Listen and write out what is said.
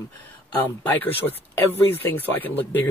Biker shorts, everything so I can look bigger.